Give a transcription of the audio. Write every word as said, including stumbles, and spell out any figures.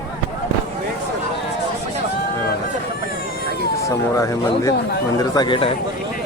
हे बघा. समोर आहे मंदिर, मंदिराचा गेट आहे.